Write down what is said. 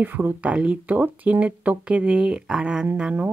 Frutalito, tiene toque de arándano.